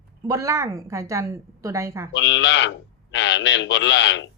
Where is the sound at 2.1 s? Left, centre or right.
Left.